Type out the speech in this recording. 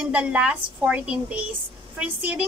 In the last 14 days preceding.